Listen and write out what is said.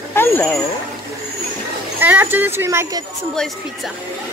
Hello. And after this, we might get some Blaze Pizza.